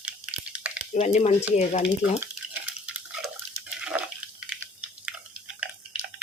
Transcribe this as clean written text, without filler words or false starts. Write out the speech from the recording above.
ఇవన్నీ మంచిగా వేగాలి ఇట్లా.